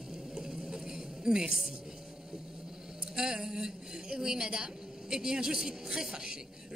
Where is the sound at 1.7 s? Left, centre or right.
Centre.